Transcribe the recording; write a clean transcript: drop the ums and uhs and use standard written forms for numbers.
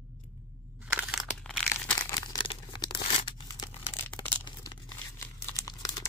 (no speech)